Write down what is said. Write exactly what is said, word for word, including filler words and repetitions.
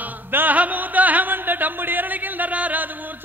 దాహము దాహమంట డమ్ముడి ఎరళి కింద రారాజు.